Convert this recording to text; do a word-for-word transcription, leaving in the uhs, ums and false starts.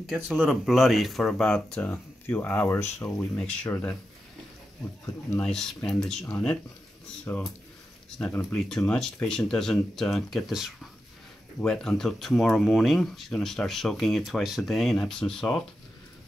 It gets a little bloody for about a few hours, so we make sure that we put a nice bandage on it so it's not gonna bleed too much. The patient doesn't uh, get this wet until tomorrow morning. She's gonna start soaking it twice a day in Epsom salt.